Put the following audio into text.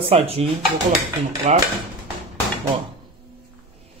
Assadinho, vou colocar aqui no prato, ó.